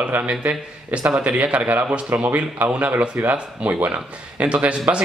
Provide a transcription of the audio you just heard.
Realmente esta batería cargará vuestro móvil a una velocidad muy buena. Entonces, básicamente